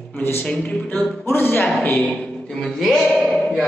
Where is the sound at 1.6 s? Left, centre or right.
Centre.